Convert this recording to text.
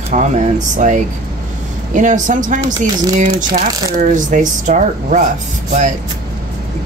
Comments. Like, you know, sometimes these new chapters, they start rough, but